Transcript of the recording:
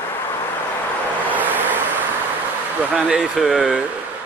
We gaan even.